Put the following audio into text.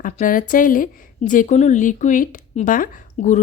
আপনারা চাইলে যে কোনো লিকুইড বা গুঁড়ো।